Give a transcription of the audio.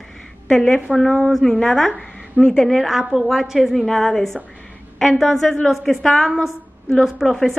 Teléfonos ni nada, ni tener Apple Watches ni nada de eso. Entonces los que estábamos, los profesores.